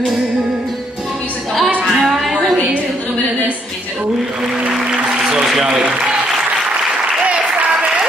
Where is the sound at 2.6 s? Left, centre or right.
Right.